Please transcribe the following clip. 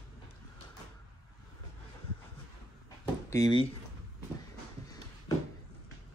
TV.